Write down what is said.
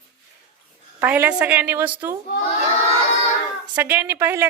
पाहिल्या सगळ्यांनी वस्तू? सगळ्यांनी पाहिल्या?